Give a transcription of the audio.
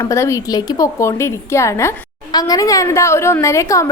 അപ്പോൾ അതാ വീട്ടിലേക്ക് പൊക്കോണ്ടിരിക്കുകയാണ്. അങ്ങനെ ഞാനിതാ ഒരു 1:30 ആകുമ്പോഴേക്കും.